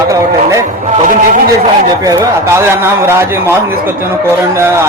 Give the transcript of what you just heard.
ఆకలి అవ్వట్లేదులే, పొద్దున్న టిఫిన్ చేశానని చెప్పారు. కాదు అన్న, రాజు మాంసం తీసుకొచ్చాను, కూర.